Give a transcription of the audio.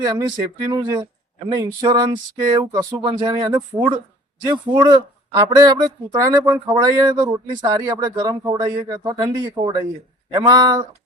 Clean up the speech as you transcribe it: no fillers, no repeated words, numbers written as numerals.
એમની સેફટીનું છે, એમને ઇન્સ્યોરન્સ કે એવું કશું પણ છે નહીં. અને ફૂડ, જે ફૂડ આપણે કૂતરાને પણ ખવડાવીએ તો રોટલી સારી આપણે ગરમ ખવડાવીએ કે અથવા ઠંડી ખવડાવીએ, એમાં.